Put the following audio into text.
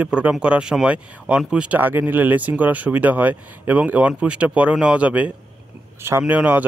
Programme করার সময় on পুশটা আগে নিলে লেসিং করার সুবিধা হয় এবং অন পুশটা পরেও নেওয়া যাবে, সামনেও নেওয়া যাবে।